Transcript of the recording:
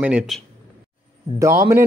Minute. Dominant.